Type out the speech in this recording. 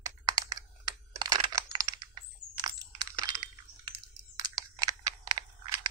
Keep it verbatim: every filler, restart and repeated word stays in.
(no speech)